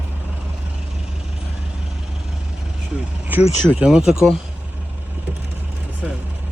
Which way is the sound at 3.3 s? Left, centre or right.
Right.